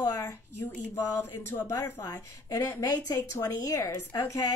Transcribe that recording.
You evolve into a butterfly. And it may take 20 years, okay?